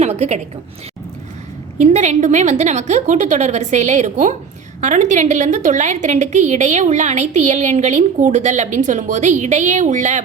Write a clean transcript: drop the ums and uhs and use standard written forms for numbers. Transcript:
நமக்கு கிடைக்கும். இந்த ரெண்டுமே வந்து நமக்கு கூட்டுத்தொடர் வரிசையில் இருக்கும். 602லேருந்து 902க்கு இடையே உள்ள அனைத்து இயல் எண்களின் கூடுதல் அப்படின்னு சொல்லும்போது இடையே உள்ள.